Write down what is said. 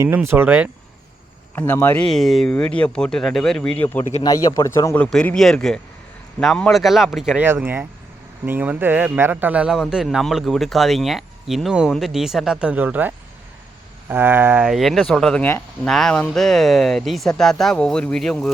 இன்னும் சொல்கிறேன், அந்த மாதிரி வீடியோ போட்டு 2 பேர் வீடியோ போட்டுக்கிட்டு நைய படிச்சாலும் உங்களுக்கு பெருமையாக இருக்குது. நம்மளுக்கெல்லாம் அப்படி கிடையாதுங்க. நீங்கள் வந்து மிரட்டலெல்லாம் வந்து நம்மளுக்கு விடுக்காதீங்க. இன்னும் வந்து டீசெண்டாக தான் சொல்கிறேன். என்ன சொல்கிறதுங்க, நான் வந்து டீசெண்டாக தான் ஒவ்வொரு வீடியோ.